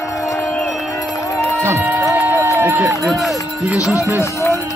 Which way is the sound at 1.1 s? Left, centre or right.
Left.